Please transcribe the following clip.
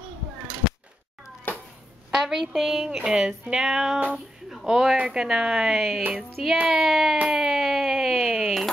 Everything is now organized. Yay!